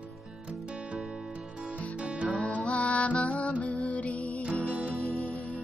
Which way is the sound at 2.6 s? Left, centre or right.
Left.